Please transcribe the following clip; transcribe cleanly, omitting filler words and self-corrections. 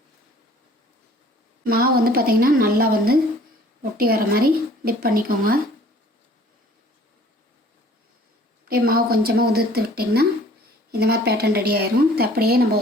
மாவு வந்து பார்த்திங்கன்னா நல்லா வந்து ஒட்டி வர மாதிரி டிப் பண்ணிக்கோங்க. அப்படியே மாவு கொஞ்சமாக உதிர்த்து விட்டிங்கன்னா இந்த மாதிரி பேட்டர்ன் ரெடி ஆயிரும். அப்படியே நம்ம.